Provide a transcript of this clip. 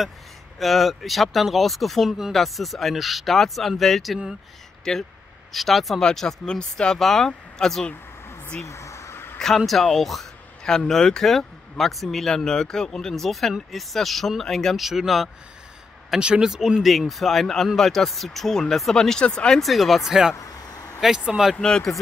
Ich habe dann rausgefunden, dass es eine Staatsanwältin der Staatsanwaltschaft Münster war. Also sie kannte auch Herrn Nölke, Maximilian Nölke. Und insofern ist das schon ein ganz schönes Unding für einen Anwalt, das zu tun. Das ist aber nicht das Einzige, was Herr Rechtsanwalt Nölke